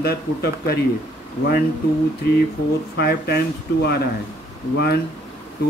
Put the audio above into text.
अंदर पुटअप करिए। 1 2 3 4 5 टाइम्स 2 आ रहा है। 1 2।